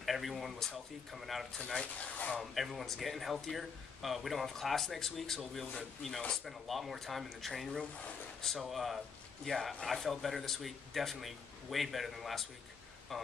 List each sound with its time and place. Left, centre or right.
0.0 s speech: centre
2.0 s speech: left
2.5 s speech: centre